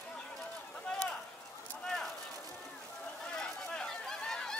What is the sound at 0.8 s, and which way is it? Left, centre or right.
Run, centre.